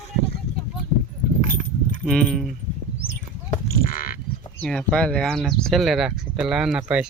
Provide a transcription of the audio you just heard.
પાલે આને છેલ્લે રાખશે, પેલા આના પૈસા.